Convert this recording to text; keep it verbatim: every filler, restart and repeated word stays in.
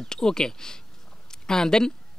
Okay, and then.